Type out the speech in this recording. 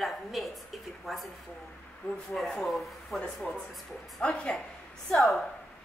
Have met if it wasn't for the sports. For the sports. Okay, so.